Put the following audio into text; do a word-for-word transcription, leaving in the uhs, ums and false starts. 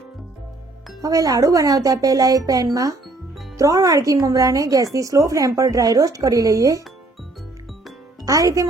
હવે લાડુ બનાવતા પહેલાં એક પેનમાં ત્રણ વાડકી મમરાને ગેસની સ્લો ફ્લેમ પર ડ્રાય રોસ્ટ કરી લઈએ. આ રીતે.